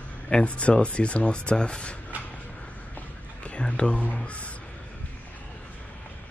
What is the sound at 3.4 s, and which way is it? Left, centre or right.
Speech, left.